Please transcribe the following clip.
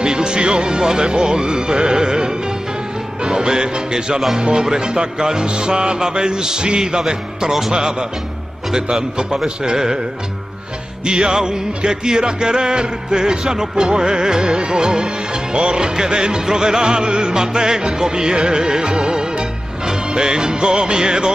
Mi ilusión no ha de volver. ¿No ves que ya la pobre está cansada, vencida, destrozada de tanto padecer? Y aunque quiera quererte, ya no puedo, porque dentro del alma tengo miedo, tengo miedo.